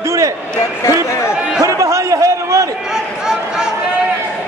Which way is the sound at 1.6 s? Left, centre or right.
Right.